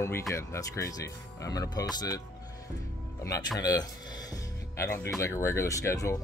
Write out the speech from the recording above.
Weekend. That's crazy. I'm gonna post it. I'm not trying to, I don't do like a regular schedule.